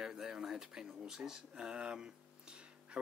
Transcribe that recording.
Out there on how to paint horses.